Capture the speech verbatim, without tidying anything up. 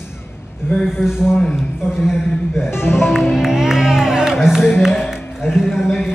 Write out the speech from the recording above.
The very first one, and fucking happy to be back. I say that, I did not make it.